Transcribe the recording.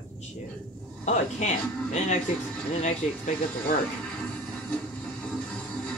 Chair. Oh, I can't. I didn't actually expect that to work.